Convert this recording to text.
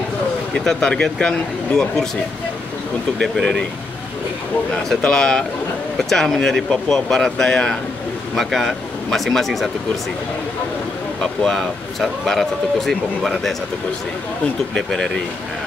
Kita targetkan 2 kursi untuk DPR RI. Nah, setelah pecah menjadi Papua Barat Daya, maka masing-masing satu kursi. Papua Barat satu kursi, Papua Barat Daya satu kursi untuk DPR RI. Nah,